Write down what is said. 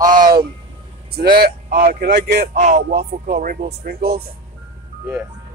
Today, can I get waffle cone rainbow sprinkles? Yeah.